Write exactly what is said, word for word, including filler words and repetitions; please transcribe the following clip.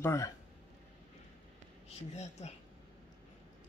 Burn. See that though?